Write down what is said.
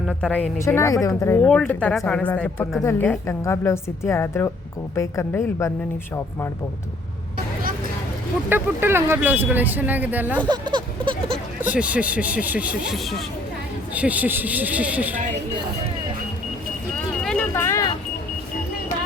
ಅನ್ನೋ ಥರ ಏನಿಲ್ಲ. ಚೆನ್ನಾಗಿದೆ ಒಂಥರ. ಓಲ್ಡ್ ಥರ ಕಾಣಿಸ್ತಾ ಇತ್ತು. ಪಕ್ಕದಲ್ಲಿ ಲಂಗ ಬ್ಲೌಸ್ ಇತ್ತು. ಯಾರಾದರೂ ಬೇಕಂದರೆ ಇಲ್ಲಿ ಬಂದು ನೀವು ಶಾಪ್ ಮಾಡಬಹುದು. ಪುಟ್ಟ ಪುಟ್ಟ ಲಂಗ ಬ್ಲೌಸ್ಗಳು ಎಷ್ಟು ಚೆನ್ನಾಗಿದೆ ಅಲ್ಲ. ಶು ಶು ಶು ಶು ಶು ಶು ಶು ಶು ಶು ಶು ಶು ಶು ಶು ಶು.